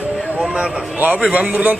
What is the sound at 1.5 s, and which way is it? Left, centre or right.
Speech, right.